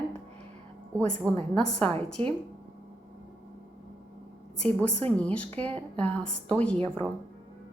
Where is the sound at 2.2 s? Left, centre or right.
Right.